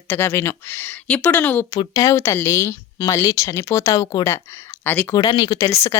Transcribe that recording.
జాగ్రత్తగా విను. ఇప్పుడు నువ్వు పుట్టావు తల్లి, మళ్ళీ చనిపోతావు కూడా. అది కూడా నీకు తెలుసు.